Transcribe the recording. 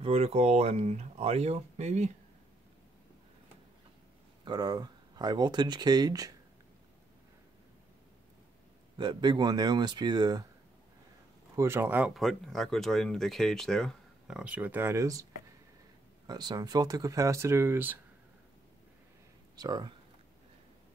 Vertical and audio, maybe? Got a high voltage cage. That big one there must be the horizontal output. That goes right into the cage there. I'll see what that is. Got some filter capacitors. So